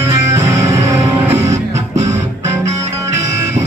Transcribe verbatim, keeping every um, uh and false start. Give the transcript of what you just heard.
(no speech)